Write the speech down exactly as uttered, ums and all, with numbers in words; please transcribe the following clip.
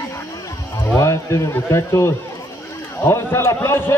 Aguántenme, muchachos. ¿Dónde está el aplauso?